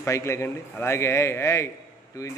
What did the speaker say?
పైకి లేకండి. అలాగే 2 ఇంచెస్.